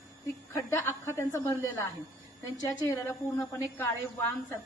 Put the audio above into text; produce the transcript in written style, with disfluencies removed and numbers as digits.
ती खड्डा अख्खा त्यांचा भरलेला आहे. त्यांच्या चेहऱ्याला पूर्णपणे काळे वांग.